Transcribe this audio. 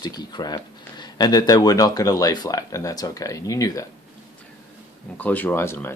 Sticky crap, and that they were not going to lay flat, and that's okay, and you knew that. And close your eyes and imagine.